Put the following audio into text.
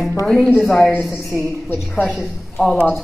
Burning desire to succeed, which crushes all obstacles.